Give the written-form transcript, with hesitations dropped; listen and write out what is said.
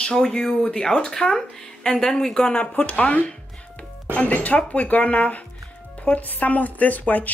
Show you the outcome, and then we're gonna put on the top, we're gonna put some of this white.